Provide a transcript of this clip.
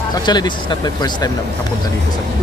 Actually, this is not my first time na makapunta dito sa